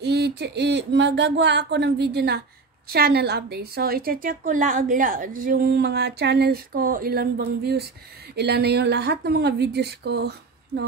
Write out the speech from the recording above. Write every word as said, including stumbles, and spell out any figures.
I, i, magagawa ako ng video na channel update. So, i-check ko lang yung mga channels ko, ilan bang views, ilan na yung lahat ng mga videos ko, no?